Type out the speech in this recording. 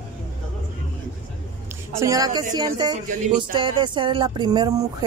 En todo lo que tiene. Señora, ¿qué siente usted de ser la primera mujer?